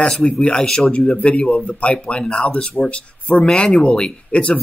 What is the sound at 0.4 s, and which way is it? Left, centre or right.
Speech, centre.